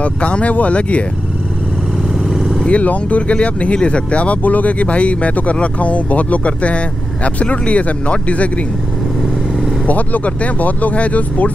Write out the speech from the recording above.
काम है वो अलग ही है। ये लॉन्ग टूर के लिए आप नहीं ले सकते। अब आप बोलोगे कि भाई मैं तो कर रखा हूँ, बहुत लोग करते हैं। Absolutely yes, I am not disagreeing, बहुत लोग करते हैं, बहुत लोग हैं जो स्पोर्ट्स।